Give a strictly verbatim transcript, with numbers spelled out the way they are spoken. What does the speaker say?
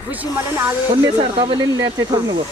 खुसी मलाई पनि आज पुण्य सर, तपाईँले नि ल्याप्चे ठोक्नुभयो।